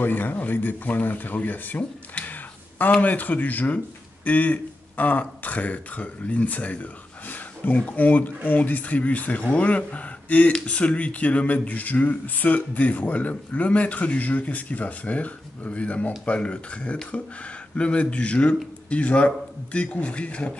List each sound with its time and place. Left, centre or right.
0.0 s a man's voice: left